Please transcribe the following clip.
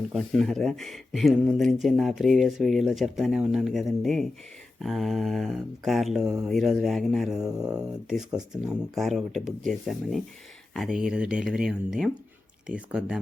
అనుకుంటున్నారా? నేను ముందు నుంచి నా ప్రీవియస్ వీడియోలో చెప్తానే ఉన్నాను కదండి. కార్లో ఈరోజు వ్యాగనార్ తీసుకొస్తున్నాము, కారు ఒకటి బుక్ చేసామని. అది ఈరోజు డెలివరీ ఉంది, తీసుకొద్దాం.